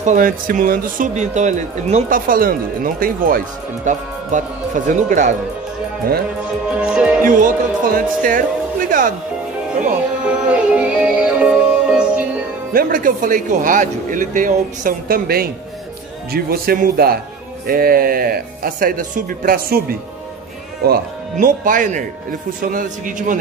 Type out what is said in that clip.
Falante simulando sub, então ele não tá falando, ele não tem voz, ele tá fazendo grave, né? E o outro alto-falante estéreo ligado, normal. Lembra que eu falei que o rádio ele tem a opção também de você mudar a saída sub para sub? Ó, no Pioneer ele funciona da seguinte maneira.